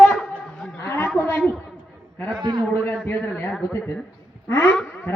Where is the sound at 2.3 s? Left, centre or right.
Right.